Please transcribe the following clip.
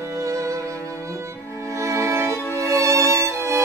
(no speech)